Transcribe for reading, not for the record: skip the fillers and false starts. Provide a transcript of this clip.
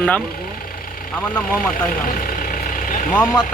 নাম? আমার নাম মোহাম্মদ তাহির আহমেদ। মোহাম্মদ।